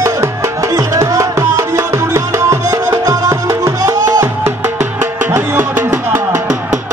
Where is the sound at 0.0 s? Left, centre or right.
Right.